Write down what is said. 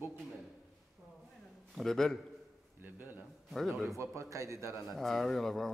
Beaucoup même. Elle est belle. Il est belle, hein? On ne Oui, elle est belle. voit pas quand il est dans la nature. Ah oui, on la voit.